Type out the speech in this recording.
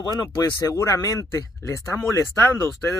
Bueno, pues seguramente le está molestando a ustedes.